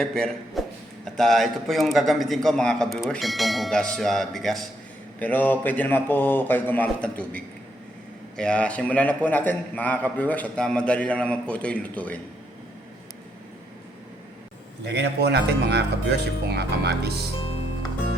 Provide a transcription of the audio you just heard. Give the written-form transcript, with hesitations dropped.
Pepper. At ito po yung gagamitin ko, mga ka-viewers, yung pong hugas bigas. Pero pwede naman po kayo gumamit ng tubig. Kaya simulan na po natin, mga ka-viewers, at madali lang naman po ito yung lutuin. Ilagay na po natin, mga ka-viewers, yung pong kamatis.